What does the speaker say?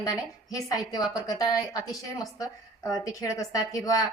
हे साहित्य वापर करता अतिशय मस्त ते खेळत असतात किंवा.